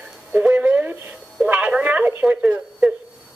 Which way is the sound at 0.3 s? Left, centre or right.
Centre.